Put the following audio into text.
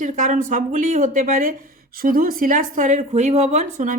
কারণ সবগুলিই হতে পারে, শুধু শিলাস্তরের ক্ষয়ীভবন সুনামি।